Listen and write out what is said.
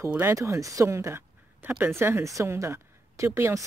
土呢都很松的，它本身很松的，就不用。